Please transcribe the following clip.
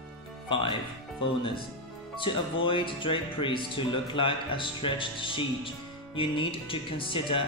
5. Fullness. To avoid draperies to look like a stretched sheet, you need to consider